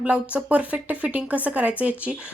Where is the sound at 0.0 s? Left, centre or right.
Right.